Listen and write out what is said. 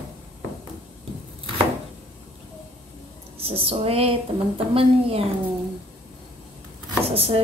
Sesuai teman-teman yang sesuai.